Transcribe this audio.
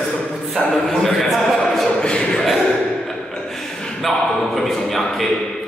Sto puzzando il mondo. Ragazzi, no, comunque bisogna anche.